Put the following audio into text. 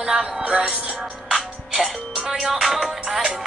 I'm impressed. Yeah. On your own, I.